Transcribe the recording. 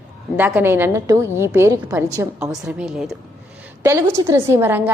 ఇందాక నేనన్నట్టు ఈ పేరుకి పరిచయం అవసరమే లేదు. తెలుగు చిత్రసీమ.